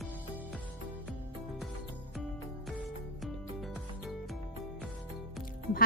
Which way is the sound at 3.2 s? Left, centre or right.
Centre.